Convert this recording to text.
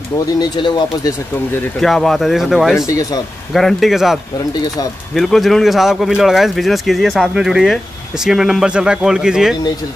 2 दिन नहीं चले वापस दे सकते हो मुझे रिटर्न। क्या बात है, देख सकते हो भाई, गारंटी के साथ, गारंटी के साथ, गारंटी के साथ, बिल्कुल जुनून के साथ आपको मिलेगा गाइस। बिजनेस कीजिए, साथ में जुड़िए, स्क्रीन में नंबर चल रहा है, कॉल कीजिए। नहीं।